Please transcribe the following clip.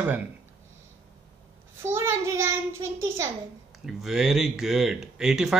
427. Very good. 85.